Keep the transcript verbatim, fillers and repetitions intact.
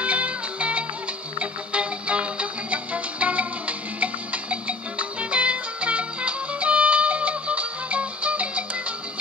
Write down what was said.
(no speech)